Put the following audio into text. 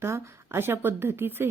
अशा पद्धतीचे.